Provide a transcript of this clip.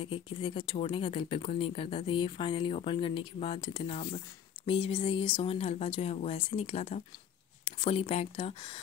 कि किसी का छोड़ने का दिल बिल्कुल नहीं करता। तो ये फाइनली ओपन करने के बाद जो जनाब बीच में से ये सोहन हलवा जो है वो ऐसे निकला था, फुली पैक था।